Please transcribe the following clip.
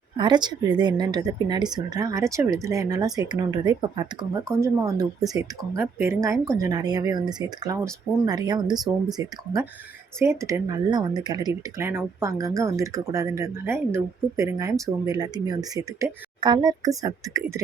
அரைச்ச விழுது என்னன்றதை பின்னாடி சொல்கிறேன். அரைச்ச விழுதில் என்னெல்லாம் சேர்க்கணுன்றதை இப்போ பார்த்துக்கோங்க. கொஞ்சமாக வந்து உப்பு சேர்த்துக்கோங்க. பெருங்காயம் கொஞ்சம் நிறையாவே வந்து சேர்த்துக்கலாம். ஒரு ஸ்பூன் நிறையா வந்து சோம்பு சேர்த்துக்கோங்க. சேர்த்துட்டு நல்லா வந்து கிளறி விட்டுக்கலாம். ஏன்னா உப்பு அங்கங்கே வந்து இருக்கக்கூடாதுன்றதுனால இந்த உப்பு, பெருங்காயம், சோம்பு எல்லாத்தையுமே வந்து சேர்த்துட்டு கலருக்கு, சத்துக்கு இது.